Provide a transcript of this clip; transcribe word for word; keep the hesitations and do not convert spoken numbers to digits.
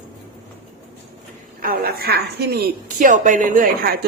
เอาละค่ะ ที่นี่เคี่ยวไปเรื่อยๆค่ะ